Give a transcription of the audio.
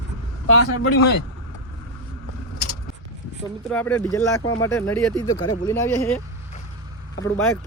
પાછળ પડ્યું હોય. તો મિત્રો, આપણે ડીઝલ નાખવા માટે નડી હતી તો ઘરે ભૂલીને આવીએ છીએ. આપણું બાઇક.